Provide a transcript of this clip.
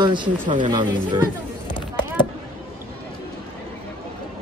신청해놨는데.